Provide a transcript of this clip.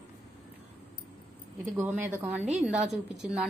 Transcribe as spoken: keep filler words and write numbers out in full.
ఇది గోమేదకం అండి. ఇందా చూపించిన.